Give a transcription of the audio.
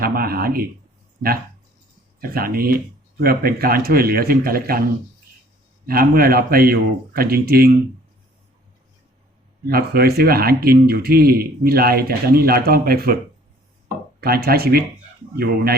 ทำอาหารอีกนะ ลักษณะนี้เพื่อเป็นการช่วยเหลือซึ่งกันและกัน นะเมื่อเราไปอยู่กันจริงๆ เราเคยซื้ออาหารกินอยู่ที่วิไลแต่ตอนนี้เราต้องไปฝึก การใช้ชีวิตอยู่ใน